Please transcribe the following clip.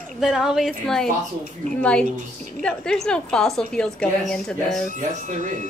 Then always my fossil fuels. No, there's no fossil fuels going into this. Yes, there is.